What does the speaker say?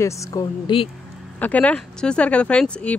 చేసుకోండి. ఓకేనా? చూసారు కదా ఫ్రెండ్స్, ఈ